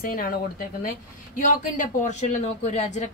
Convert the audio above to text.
Design ആണ് കൊടുത്തേക്കുന്നത്. യോക്കിന്റെ പോർഷനിൽ നോക്കൂ, ഒരു അജ്രക്.